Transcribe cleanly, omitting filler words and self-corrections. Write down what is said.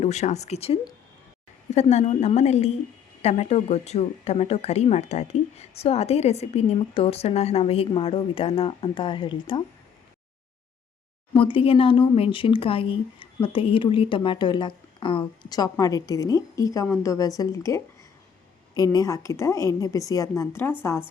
Usha's Kitchen. ಇವತ್ತು ನಾನು ನಮ್ಮನೇಲಿ ಟೊಮೆಟೊ ಗೊಜ್ಜು, ಟೊಮೆಟೊ ಕರಿ ಮಾಡ್ತಾಯಿದ್ವಿ. ಸೊ ಅದೇ ರೆಸಿಪಿ ನಿಮಗೆ ತೋರಿಸೋಣ, ನಾವು ಹೇಗೆ ಮಾಡೋ ವಿಧಾನ ಅಂತ ಹೇಳ್ತಾ. ಮೊದಲಿಗೆ ನಾನು ಮೆಣಸಿನ್ಕಾಯಿ ಮತ್ತು ಈರುಳ್ಳಿ, ಟೊಮ್ಯಾಟೊ ಎಲ್ಲ ಚಾಪ್ ಮಾಡಿಟ್ಟಿದ್ದೀನಿ. ಈಗ ಒಂದು ವೆಸಲ್ಗೆ ಎಣ್ಣೆ ಹಾಕಿದ್ದೆ. ಎಣ್ಣೆ ಬಿಸಿಯಾದ ನಂತರ ಸಾಸಿವೆ.